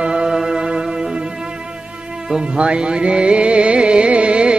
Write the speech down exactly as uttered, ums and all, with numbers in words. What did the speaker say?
तो भाई रे।